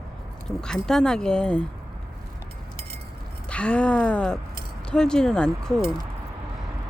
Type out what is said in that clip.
좀 간단하게 다 털지는 않고.